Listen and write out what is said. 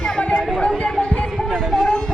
আমাদের মোরগদের মধ্যে কোন মোরগ?